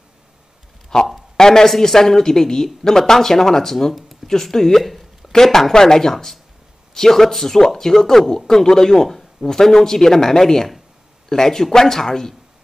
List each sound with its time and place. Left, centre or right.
0.9 s speech: centre